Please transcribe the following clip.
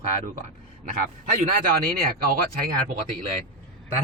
ค้าดูก่อนนะครับ ถ้าอยู่หน้าจอนี้เนี่ยเราก็ใช้งานปกติเลย แต่